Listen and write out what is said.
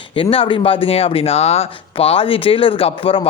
என்ன அப்படின்னு பார்த்தீங்க அப்படின்னா, பாதி ட்ரெய்லருக்கு அப்புறம்.